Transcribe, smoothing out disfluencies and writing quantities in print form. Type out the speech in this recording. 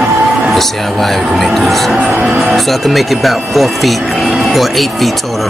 Let's see how wide we can make this. So I can make it about 4 feet or 8 feet total.